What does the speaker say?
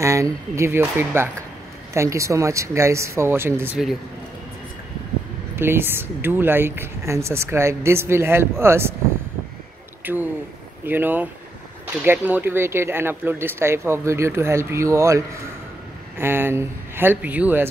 And give your feedback. Thank you so much guys for watching this video. Please do like and subscribe. This will help us to get motivated and upload this type of video to help you all and help you as